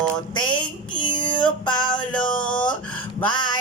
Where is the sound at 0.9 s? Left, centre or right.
Centre.